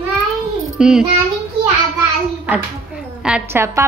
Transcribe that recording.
नहीं, नानी की याद आ रही। अच्छा।